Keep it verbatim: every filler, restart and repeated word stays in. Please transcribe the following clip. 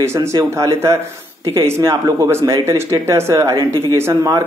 से उठा लेता है, ठीक है। इसमें आप लोग को बस marital status, identification mark.